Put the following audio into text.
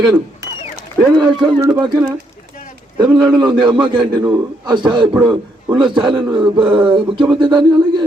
వేరే రాష్ట్రాలు చూడండి, పక్కన తమిళనాడులో ఉంది అమ్మ క్యాంటీను. ఇప్పుడు ఉన్న స్టాలిన్ ముఖ్యమంత్రి దాన్ని అలాగే.